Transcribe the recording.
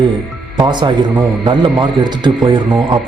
Pass ஆகிரணும், நல்ல mark எடுத்துகிட்டு போயிடணும்.